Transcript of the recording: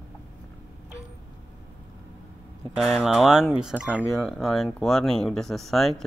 Ini kalian lawan bisa sambil kalian keluar nih, udah selesai.